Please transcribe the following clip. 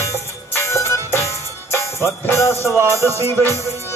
وکھرا سواد سی بھئی۔